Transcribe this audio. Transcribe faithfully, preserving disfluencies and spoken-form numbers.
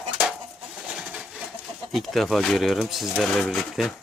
İlk defa görüyorum sizlerle birlikte.